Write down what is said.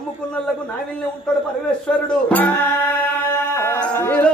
నమ్ముకున్నళ్ళకు నావిల్ని ఉంటాడు పరమేశ్వరుడు.